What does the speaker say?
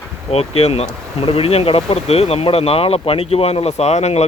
Okay, എന്നാൽ നമ്മുടെ വിഴിഞ്ഞം കടപ്പുറത്ത് നമ്മുടെ നാളെ പണിക്ക് പോകാനുള്ള സാധനങ്ങളൊക്കെ.